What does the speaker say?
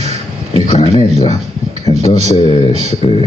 Y con Anelda. Entonces,